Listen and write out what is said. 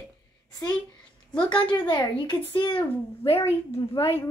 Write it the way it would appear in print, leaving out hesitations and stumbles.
See? Look under there. You can see the very right.